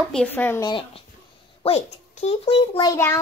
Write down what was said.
Help you for a minute. Wait, can you please lay down?